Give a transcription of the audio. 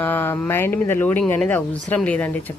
Mind మీద loading అనేది అవసరం లేదండి.